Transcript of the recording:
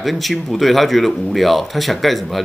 根筋不对，他觉得无聊，他想干什么他。